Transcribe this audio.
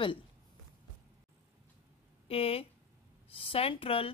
A central.